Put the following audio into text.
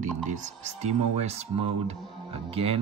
In this SteamOS mode again.